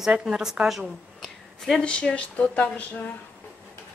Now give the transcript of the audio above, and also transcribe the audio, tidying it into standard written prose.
Обязательно расскажу. Следующее, что также